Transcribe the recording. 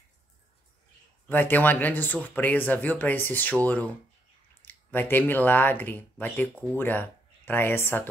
Vai ter uma grande surpresa, viu, para esse choro. Vai ter milagre, vai ter cura para essa dor.